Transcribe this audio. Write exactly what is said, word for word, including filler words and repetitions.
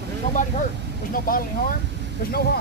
There's nobody hurt. There's no bodily harm. There's no harm.